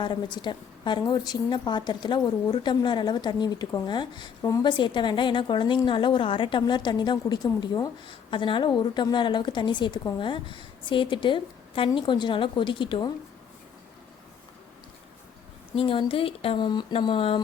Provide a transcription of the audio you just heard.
ஆரம்பிச்சிட்டேன். பாருங்கள், ஒரு சின்ன பாத்திரத்தில் ஒரு டம்ளர் அளவு தண்ணி விட்டுக்கோங்க. ரொம்ப சேர்த்த வேண்டாம், ஏன்னா குழந்தைங்கனால ஒரு அரை டம்ளர் தண்ணி தான் குடிக்க முடியும். அதனால் ஒரு டம்ளர் அளவுக்கு தண்ணி சேர்த்துக்கோங்க. சேர்த்துட்டு தண்ணி கொஞ்சம் நல்லா கொதிக்கிட்டும். நீங்கள் வந்து நம்ம